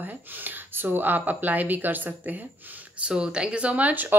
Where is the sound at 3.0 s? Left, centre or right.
Centre.